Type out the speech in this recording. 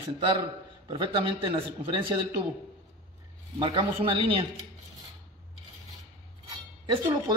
Sentar perfectamente en la circunferencia del tubo. Marcamos una línea. Esto lo podemos